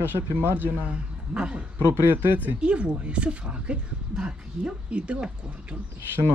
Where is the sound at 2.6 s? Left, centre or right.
Right.